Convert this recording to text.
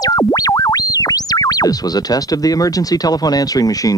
This was a test of the emergency telephone answering machine.